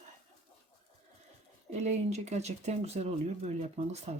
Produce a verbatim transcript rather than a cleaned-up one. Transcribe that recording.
Eleyince gerçekten güzel oluyor. Böyle yapmanız tavsiye.